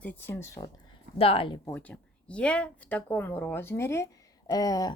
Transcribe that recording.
700. Далі потім є в такому розмірі.